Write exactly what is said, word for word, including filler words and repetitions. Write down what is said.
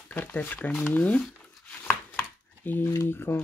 Karteczkę mini. I